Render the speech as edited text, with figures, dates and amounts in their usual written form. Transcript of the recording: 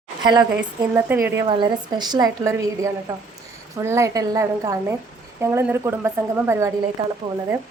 Hello guys, ഇന്നത്തെ video വളരെ special ആയിട്ടുള്ളൊരു വീഡിയോ ആണ് കേട്ടോ. ഫുള്ളായിട്ട് എല്ലാവരും കാണണേ. ഞങ്ങൾ ഇന്നൊരു കുടുംബസംഗമം പരിപാടിയിലേക്കാണ് പോകുന്നത്.